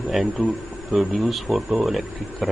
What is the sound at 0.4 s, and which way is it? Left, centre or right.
Speech, right.